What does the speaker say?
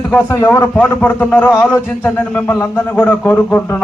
కోసం ఎవరు పాటుపడుతున్నారో ఆలోచించండి అని మిమ్మల్ని అందరినీ కూడా కోరుకుంటున్నాను.